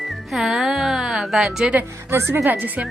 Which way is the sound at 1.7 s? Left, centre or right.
Right.